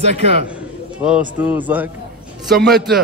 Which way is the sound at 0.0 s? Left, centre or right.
Right.